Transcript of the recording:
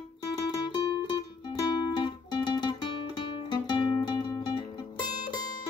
(no speech)